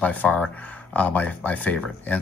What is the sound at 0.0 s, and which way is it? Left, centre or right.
Speech, centre.